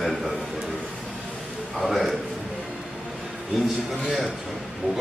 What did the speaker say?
된다는 거를 알아야죠. 인식을 해야죠. 뭐가.